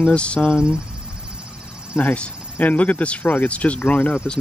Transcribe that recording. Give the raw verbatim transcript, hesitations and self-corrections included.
The sun. Nice. And look at this frog. It's just growing up, isn't it?